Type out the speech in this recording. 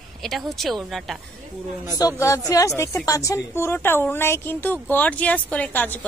এটা হচ্ছে ওড়নাটা। সো ভিউয়ার্স দেখতে পাচ্ছেন পুরোটা ওড়নায় কিন্তু গর্জিয়াস করে কাজ।